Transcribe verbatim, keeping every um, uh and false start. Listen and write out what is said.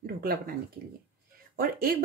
ढोकला बनाने के लिए। और एक।